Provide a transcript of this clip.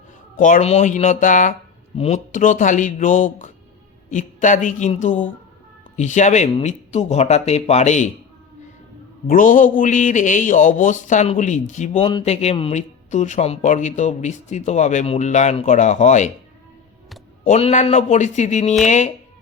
কর্মহীনতা, মূত্রথালির রোগ ইত্যাদি কিন্তু হিসাবে মৃত্যু ঘটাতে পারে। গ্রহগুলির এই অবস্থানগুলি জীবন থেকে মৃত্যু সম্পর্কিত বিস্তৃতভাবে মূল্যায়ন করা হয়। অন্যান্য পরিস্থিতি নিয়ে।